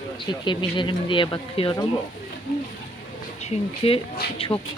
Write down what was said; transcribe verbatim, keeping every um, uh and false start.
Çekebilirim diye bakıyorum. Çünkü çok.